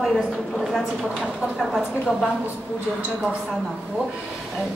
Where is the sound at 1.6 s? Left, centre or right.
Centre.